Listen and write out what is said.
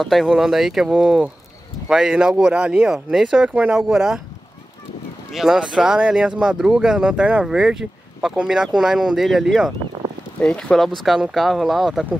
Tá enrolando aí que eu vou... Vai inaugurar ali, ó. Nem sou eu que vou inaugurar. Linhas Lançar, né? Linhas Madruga, lanterna verde. Pra combinar com o nylon dele ali, ó. A gente foi lá buscar no carro lá, ó. Tá com